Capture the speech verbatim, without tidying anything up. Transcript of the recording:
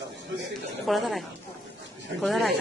คนละเท่าไหร่ คนละเท่าไหร่